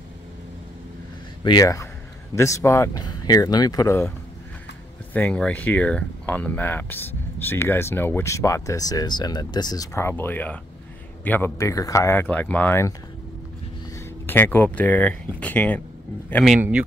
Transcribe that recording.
But yeah, this spot here, let me put a thing right here on the maps so you guys know which spot this is, and that this is probably a, if you have a bigger kayak like mine, you can't go up there. You can't, I mean, you